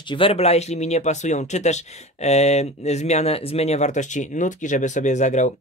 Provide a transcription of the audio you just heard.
werbla, jeśli mi nie pasują, czy też zmianie wartości nutki, żeby sobie zagrał.